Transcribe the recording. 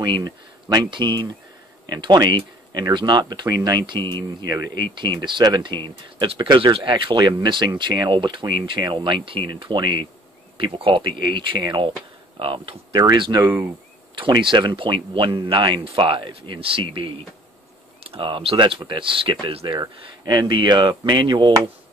Between 19 and 20, and there's not between 19, to 18 to 17. That's because there's actually a missing channel between channel 19 and 20. People call it the A channel. There is no 27.195 in CB. So that's what that skip is there. And the manual